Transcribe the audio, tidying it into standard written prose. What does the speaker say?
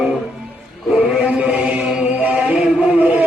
குழந்தையின்.